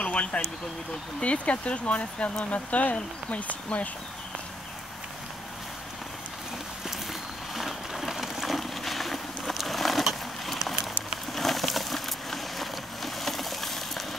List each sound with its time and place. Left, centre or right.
0.0 s vehicle: left
1.2 s speech: left
7.1 s a sound: centre